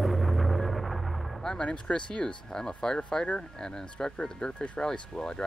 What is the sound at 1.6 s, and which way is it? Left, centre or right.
Speech, left.